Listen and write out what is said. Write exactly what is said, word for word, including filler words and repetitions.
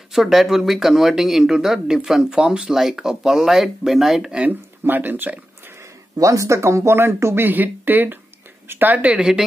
So that will be converting into the different forms like a pearlite, bainite and martensite. Once the component to be heated started heating.